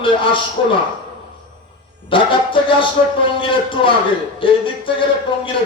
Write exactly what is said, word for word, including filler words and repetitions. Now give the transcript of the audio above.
আশকোনা, ঢাকার থেকে আসলে টঙ্গীর একটু আগে, এই দিক থেকে গেলে টঙ্গীর।